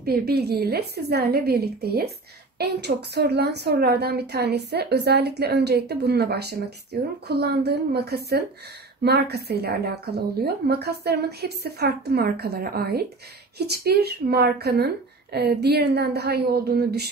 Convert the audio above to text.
Bir bilgiyle sizlerle birlikteyiz. En çok sorulan sorulardan bir tanesi, özellikle öncelikle bununla başlamak istiyorum. Kullandığım makasın markasıyla alakalı oluyor. Makaslarımın hepsi farklı markalara ait. Hiçbir markanın diğerinden daha iyi olduğunu düşünmüyorum.